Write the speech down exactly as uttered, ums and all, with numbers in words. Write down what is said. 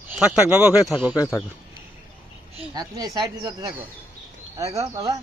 থাক থাক বাবা, ওখানে থাকো, ওখানে থাকো। হ্যাঁ, তুমি এই সাইড দিয়ে যেতে থাকো। দেখো বাবা।